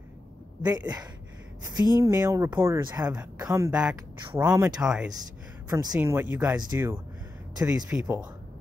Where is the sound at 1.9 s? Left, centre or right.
Centre.